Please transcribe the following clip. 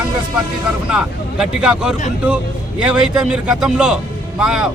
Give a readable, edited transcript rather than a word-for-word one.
Congress party తరఫున గట్టిగా కోరుకుంటూ, ఏవైతే మీరు గతంలో మా